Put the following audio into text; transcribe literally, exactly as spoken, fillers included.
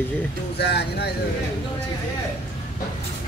Chứ. Già như này rồi.